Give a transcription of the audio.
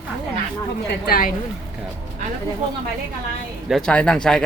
ชมกระจายนู่น ครับ แล้วคุณพงษ์หมายเลขอะไร เดี๋ยวใช้นั่งใช้